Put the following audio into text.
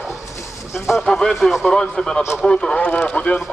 Він був побитий охоронцями на даху торгового будинку.